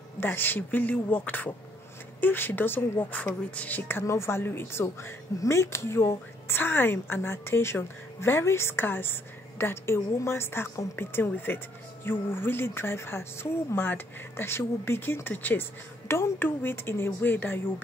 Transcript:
That she really worked for. If she doesn't work for it, she cannot value it. So make your time and attention very scarce that a woman start competing with it. You will really drive her so mad that she will begin to chase. Don't do it in a way that you'll be.